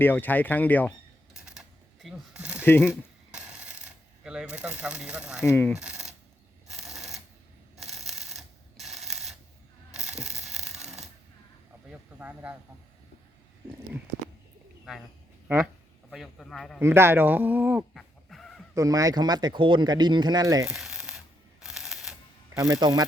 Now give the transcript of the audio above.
เดียวใช้ครั้งเดียว ทิ้ง ทิ้ง ก็เลยไม่ต้องทำดีมากมาย อืม เอาไปยกต้นไม้ไม่ได้หรอกครับได้ไหม ฮะ เอาไปยกต้นไม้ได้ มันไม่ได้ดอก ต้นไม้เขามัดแต่โคนกับดินแค่นั้นแหละเขาไม่ต้องมัด